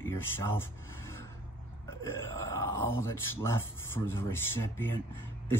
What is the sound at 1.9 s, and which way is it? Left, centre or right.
Speech, centre.